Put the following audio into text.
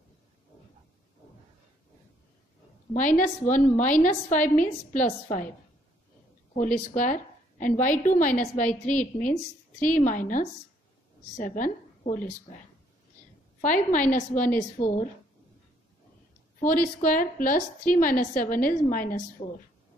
Minus 1 minus 5 means plus 5 whole square, and y2 minus y3, it means 3 minus 7 whole square. 5 minus 1 is 4, 4 square plus 3 minus 7 is minus 4.